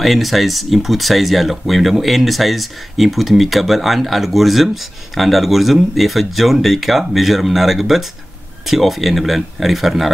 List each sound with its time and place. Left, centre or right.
0.0 s speech: centre